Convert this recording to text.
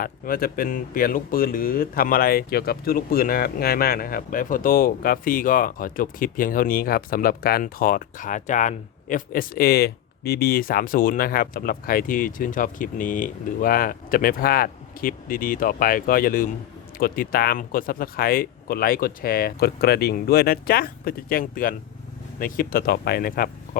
ไม่ว่าจะเป็นเปลี่ยนลูกปืนหรือทำอะไรเกี่ยวกับชุดลูกปืนนะครับ ง่ายมากนะครับไบโฟโต้กราฟี่ก็ขอจบคลิปเพียงเท่านี้ครับสำหรับการถอดขาจาน FSA BB 30นะครับสำหรับใครที่ชื่นชอบคลิปนี้ หรือว่าจะไม่พลาดคลิปดีๆ ต่อไปก็อย่าลืมกดติดตามกด Subscribe กดไลค์กดแชร์ กดกระดิ่งด้วยนะจ๊ะ เพื่อจะแจ้งเตือน ในคลิปต่อๆไปนะครับข